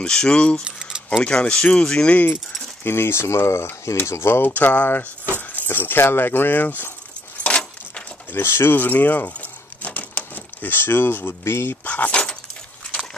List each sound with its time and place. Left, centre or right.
0.0 s speech: centre
0.7 s keys jangling: centre
1.4 s speech: centre
2.0 s speech: left
2.8 s speech: left
4.0 s speech: left
4.4 s speech: left
7.4 s keys jangling: left
8.3 s speech: left
8.7 s a sound: left
11.8 s keys jangling: left